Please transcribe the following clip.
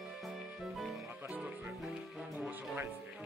また一つ高所耐性が。